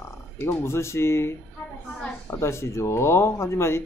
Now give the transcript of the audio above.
이건 무슨 시? 하다시죠. 하지만.